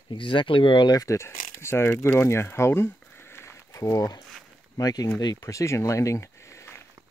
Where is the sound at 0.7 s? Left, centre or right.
Left.